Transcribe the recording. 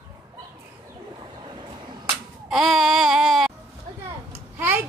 Okay. Hey.